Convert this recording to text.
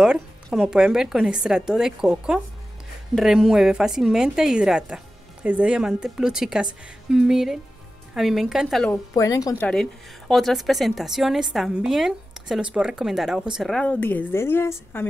Como pueden ver, con extracto de coco, remueve fácilmente e hidrata. Es de Diamante Plus, chicas. Miren, a mí me encanta, lo pueden encontrar en otras presentaciones también. Se los puedo recomendar a ojo cerrado, 10 de 10. A mí